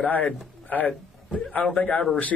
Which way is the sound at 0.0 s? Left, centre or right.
Left.